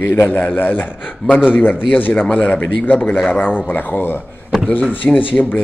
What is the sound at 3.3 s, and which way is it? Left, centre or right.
Speech, left.